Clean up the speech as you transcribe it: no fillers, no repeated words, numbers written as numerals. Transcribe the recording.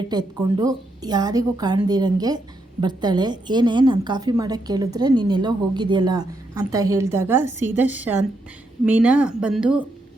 ಎತ್ಕೊಂಡು ಯಾರಿಗೂ ಕಾಣ್ದಿರಂಗೆ ಬರ್ತಾಳೆ. ಏನೇ, ನಾನು ಕಾಫಿ ಮಾಡೋಕ್ಕೆ ಕೇಳಿದ್ರೆ ನೀನೆಲ್ಲೋ ಹೋಗಿದೆಯಲ್ಲ ಅಂತ ಹೇಳಿದಾಗ ಸೀದಾ ಮೀನಾ ಬಂದು.